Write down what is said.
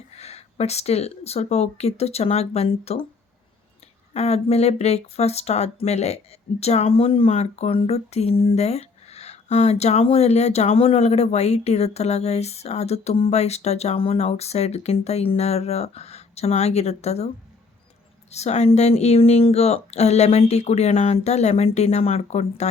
But still ಸ್ವಲ್ಪ ಉಕ್ಕಿತ್ತು, ಚೆನ್ನಾಗಿ ಬಂತು. ಆದಮೇಲೆ ಬ್ರೇಕ್ಫಾಸ್ಟ್ ಆದಮೇಲೆ ಜಾಮೂನ್ ಮಾಡಿಕೊಂಡು ತಿಂದೆ. ಜಾಮೂನಲ್ಲಿ ಜಾಮೂನ್ ಒಳಗಡೆ ವೈಟ್ ಇರುತ್ತಲ್ಲ ಗೈಸ್, ಅದು ತುಂಬ ಇಷ್ಟ. Jamun ಔಟ್ಸೈಡ್ಗಿಂತ inner ಚೆನ್ನಾಗಿರುತ್ತದು. So and then evening lemon tea ಕುಡಿಯೋಣ ಅಂತ ಲೆಮನ್ ಟೀನ ಮಾಡ್ಕೊತಾ.